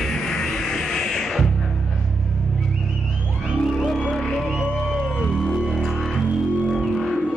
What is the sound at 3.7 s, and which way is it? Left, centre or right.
Music, centre.